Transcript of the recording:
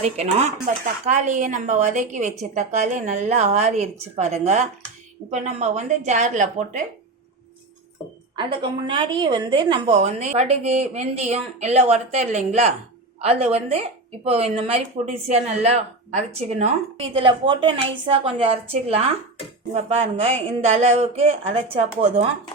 அரைக்கணும். நம்ம தக்காளியை நம்ம வதக்கி வச்ச தக்காளி நல்லா ஆறிடுச்சு பாருங்கள். இப்போ நம்ம வந்து ஜாரில் போட்டு அதுக்கு முன்னாடி வந்து நம்ம வந்து கடுகு வெந்தயம் எல்லாம் வறுத்தோம் இல்லைங்களா, அது வந்து இப்போ இந்த மாதிரி புடிசியாக நல்லா அரைச்சிக்கணும். இதில் போட்டு நைஸாக கொஞ்சம் அரைச்சிக்கலாம். இங்கே பாருங்கள், இந்த அளவுக்கு அரைச்சா போதும்.